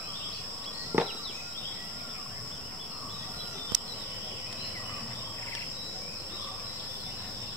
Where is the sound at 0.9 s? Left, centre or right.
Right.